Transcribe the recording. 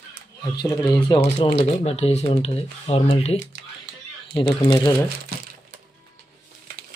Actual ఇక్కడ AC అవసరం ఉండదు, బట్ ఏసీ ఉంటుంది, ఫార్మాలిటీ. ఇది ఒక మిర్రర్.